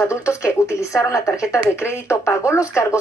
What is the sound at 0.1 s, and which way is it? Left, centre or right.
A woman's voice, left.